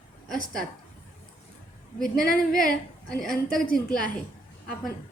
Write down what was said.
असतात. विज्ञानाने वेळ आणि अंतर जिंकलं आहे. आपण.